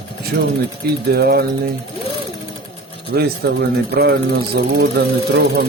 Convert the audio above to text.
Човник ідеальний, виставлений правильно з завода, не троганий.